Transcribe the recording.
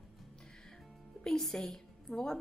Eu pensei, vou